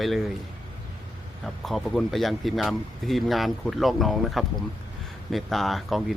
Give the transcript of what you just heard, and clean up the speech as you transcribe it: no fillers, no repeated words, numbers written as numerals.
เลย ครับขอบพระคุณไปยังทีมงานขุดลอกหนองนะครับ ผม เมตตากองดิน